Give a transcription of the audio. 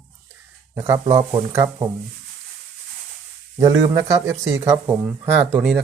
นะครับรอผลครับผม อย่าลืมนะครับ FC ครับผม 5 ตัวนี้นะ